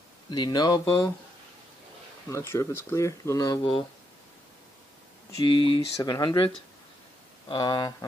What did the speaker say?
Lenovo, I'm not sure if it's clear, Lenovo G700. I'm